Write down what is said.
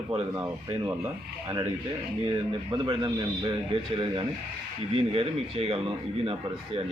పోలేదు నా పెయిన్ వల్ల అని అడిగితే, మీరు ఇబ్బంది పడిందని నేను బేర్ చేయలేను, కానీ దీనికైతే మీకు చేయగలను, ఇది నా పరిస్థితి అని.